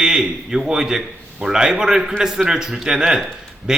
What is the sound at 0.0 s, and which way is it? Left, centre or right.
A man's voice, centre.